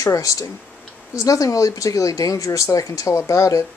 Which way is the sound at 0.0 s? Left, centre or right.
Left.